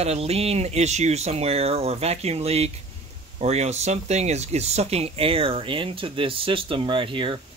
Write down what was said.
A lean issue somewhere, or a vacuum leak, or something is sucking air into this system right here.